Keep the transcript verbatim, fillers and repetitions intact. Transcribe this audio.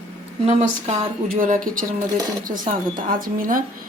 नमस्कार, उज्ज्वला किचनमध्ये तुमचं स्वागत. आज मी ना.